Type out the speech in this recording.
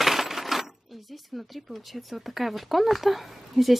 И здесь внутри получается вот такая вот комната. Здесь